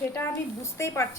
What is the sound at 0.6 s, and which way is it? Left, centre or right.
Speech, left.